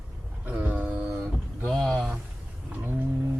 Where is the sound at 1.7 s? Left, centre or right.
Centre.